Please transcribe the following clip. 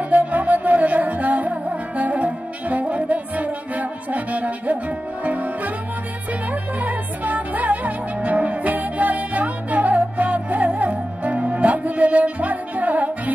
De mamă, dor de tată, dor de sora mea cea dragă. Drumul vieții ne desparte, fiecare în altă parte, dar cât de departe.